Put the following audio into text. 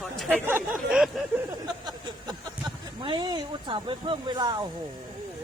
ไม่อุตส่าห์ไปเพิ่มเวลา โอ้โห